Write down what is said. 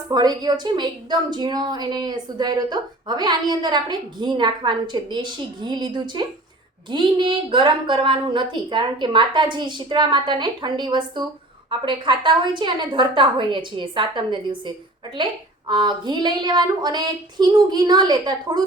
ભળી ગયો છે. મેં એકદમ ઝીણો એને સુધાર્યો હતો. હવે આની અંદર આપણે ઘી નાખવાનું છે. દેશી ઘી લીધું છે. ઘીને ગરમ કરવાનું નથી, કારણ કે માતાજી શીતળા માતાને ઠંડી વસ્તુ આપણે ખાતા હોય છે અને ધરતા હોઈએ છીએ સાતમને દિવસે. એટલે ઘી લઈ લેવાનું અને થીનું ઘી ન લેતા થોડું.